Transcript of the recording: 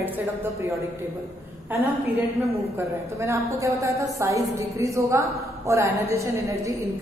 Side of the periodic table and हम period में move कर रहे हैं। तो मैंने आपको क्या बताया था, साइज डिक्रीज होगा और आयनाइजेशन एनर्जी।